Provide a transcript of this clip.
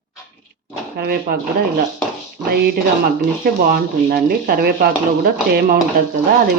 కరివేపాకు కూడా ఇలా లైట్గా మగ్గనిస్తే బాగుంటుందండి. కరివేపాకులో కూడా తేమ ఉంటుంది కదా, అది.